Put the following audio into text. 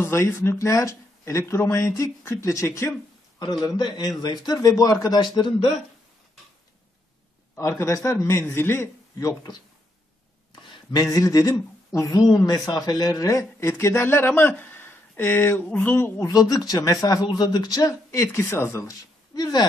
Zayıf nükleer, elektromanyetik, kütle çekim aralarında en zayıftır ve bu arkadaşların da arkadaşlar menzili yoktur. Menzili dedim, uzun mesafelere etki ederler ama uzadıkça, mesafe uzadıkça etkisi azalır. Güzel.